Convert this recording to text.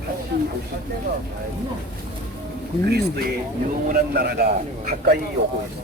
다시 오십니다. 그리스도의 영원한 나라가 가까이 오고 있습니다.